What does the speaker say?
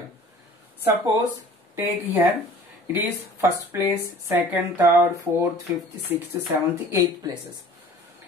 Suppose take here, it is first place, second, third, fourth, fifth, sixth, seventh, eighth places.